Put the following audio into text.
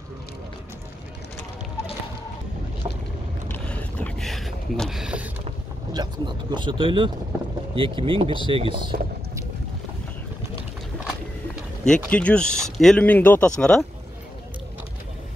Так, мына жакындатып көрсөтөйлү. 2000, 1.8. 250 000 деп атасыңар, а?